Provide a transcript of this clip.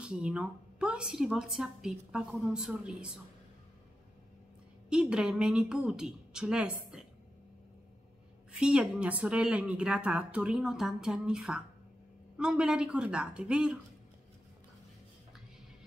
Inchino, poi si rivolse a Pippa con un sorriso. Idra è me niputi, Celeste, figlia di mia sorella emigrata a Torino tanti anni fa. Non ve la ricordate, vero?